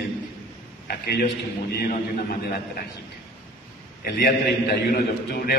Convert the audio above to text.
Aquellos que murieron de una manera trágica. El día 31 de octubre.